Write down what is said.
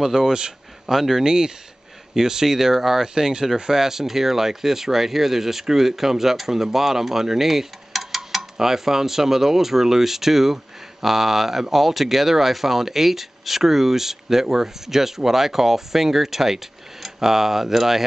Of those underneath, you see there are things that are fastened here like this right here. There's a screw that comes up from the bottom underneath. I found some of those were loose too. Altogether, I found 8 screws that were just what I call finger tight that I